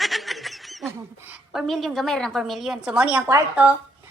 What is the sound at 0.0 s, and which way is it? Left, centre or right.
A child's voice, centre.